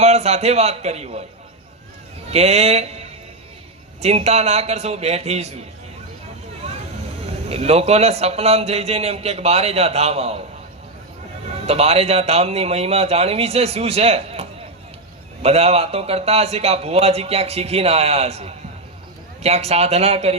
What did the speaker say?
સાથે વાત કરી હોય કે ચિંતા ના કરશો, બેઠી છું. લોકોને સપનામાં જઈ જઈને એમ કે બારેજા ધામ આવો, તો બારેજા ધામની મહિમા જાણવી છે. શું છે? બધા વાતો કરતા હશે કે આ ભુવાજી ક્યાંક શીખીને આયા હશે, ક્યાંક સાધના કરી.